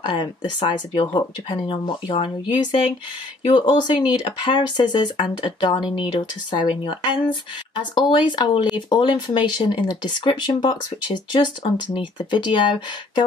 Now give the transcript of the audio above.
the size of your hook depending on what yarn you're using. You will also need a pair of scissors and a darning needle to sew in your ends. As always, I will leave all information in the description box, which is just underneath the video. Go